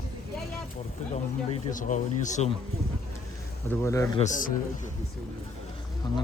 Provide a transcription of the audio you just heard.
പുറത്ത് കംപ്ലീറ്റ് സോവനീസും അതുപോലെ ഡ്രസ്സ്. അങ്ങനെ.